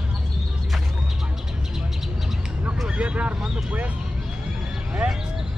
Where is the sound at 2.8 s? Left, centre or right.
Right.